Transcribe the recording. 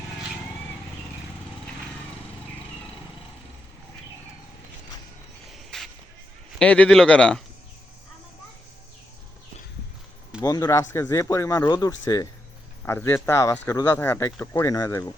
এই দিয়ে দিল কারা? বন্ধুরা, আজকে যে পরিমাণ রোদ উঠছে আর যে তাপ, আজকে রোজা থাকাটা একটু কঠিন হয়ে যাবে।